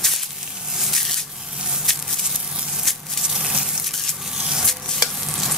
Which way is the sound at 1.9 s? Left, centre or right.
Centre.